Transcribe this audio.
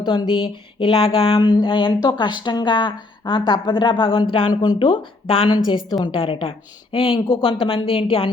అవుతుంది, ఇలాగా ఎంతో కష్టంగా తప్పదురా భగవంతుడా అనుకుంటూ దానం చేస్తూ ఉంటారట. ఇంకో కొంతమంది ఏంటి?